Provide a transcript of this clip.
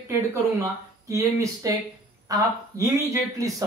करूंगा कि ये मिस्टेक आप इमीडिएटली।